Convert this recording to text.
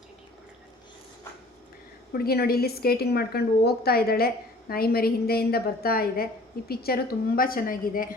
ಹುಡುಗಿ ನೋಡಿ ಇಲ್ಲಿ ಸ್ಕೇಟಿಂಗ್ ಮಾಡ್ಕೊಂಡು ಹೋಗ್ತಾ ಇದ್ದಾಳೆ. ನಾಯಿ ಮರಿ ಹಿಂದೆಯಿಂದ ಬರ್ತಾ ಇದೆ. ಈ ಪಿಕ್ಚರು ತುಂಬ ಚೆನ್ನಾಗಿದೆ.